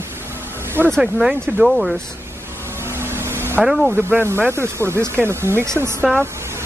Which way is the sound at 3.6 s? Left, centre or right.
Centre.